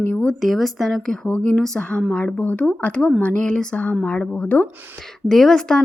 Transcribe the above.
ನೀವು ದೇವಸ್ಥಾನಕ್ಕೆ ಹೋಗಿನೂ ಸಹ ಮಾಡಬಹುದು ಅಥವಾ ಮನೆಯಲ್ಲೂ ಸಹ ಮಾಡಬಹುದು. ದೇವಸ್ಥಾನ.